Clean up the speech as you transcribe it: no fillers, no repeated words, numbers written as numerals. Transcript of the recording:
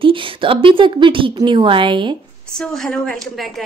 थी, तो अभी तक भी ठीक नहीं हुआ है ये। So hello, welcome back.